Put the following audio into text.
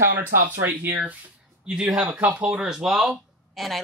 Countertops right here. You do have a cup holder as well. And I